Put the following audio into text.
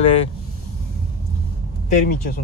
Termice sunt.